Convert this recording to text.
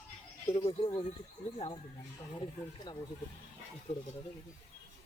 তোর বসে বসে খুলে আমার বলছে না বসে করে।